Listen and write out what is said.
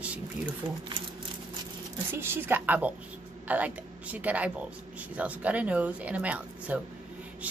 She's beautiful. See, she's got eyeballs. I like that. She's got eyeballs. She's also got a nose and a mouth. So